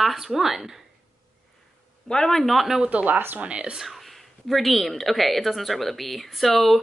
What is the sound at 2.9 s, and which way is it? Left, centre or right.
Speech, right.